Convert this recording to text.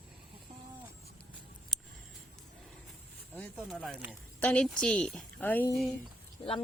อันนี้ต้นอะไรเนี่ย ต้นลิ้นจี่เอ้ย ลำ